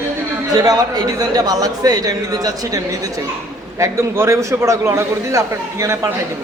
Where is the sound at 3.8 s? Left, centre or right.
Right.